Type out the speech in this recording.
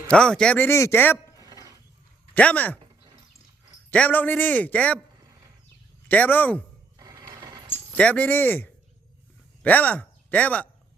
เอา เจ็บดีๆ เจ็บ เจ็บมา เจ็บลงดีๆ เจ็บ เจ็บลง เจ็บดีๆ เจ็บอ่ะ เจ็บอ่ะ